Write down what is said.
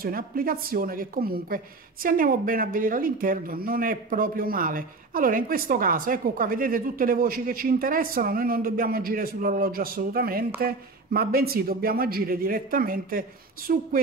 Applicazione che comunque, se andiamo bene a vedere all'interno, non è proprio male. Allora, in questo caso, ecco qua, vedete tutte le voci che ci interessano. Noi non dobbiamo agire sull'orologio assolutamente, ma bensì dobbiamo agire direttamente su questo.